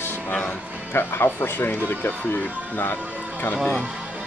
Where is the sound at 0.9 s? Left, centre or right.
Left.